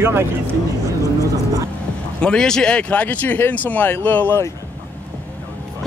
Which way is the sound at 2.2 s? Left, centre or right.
Centre.